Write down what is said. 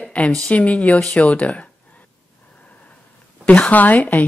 And shimmy your shoulder. Behind and